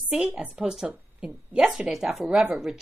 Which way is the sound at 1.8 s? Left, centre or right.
Centre.